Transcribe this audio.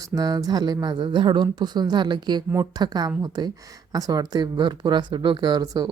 झालं आहे माझं. झाडून पुसून झालं की एक मोठं काम होतं आहे असं वाटतं, भरपूर असं डोक्यावरचं.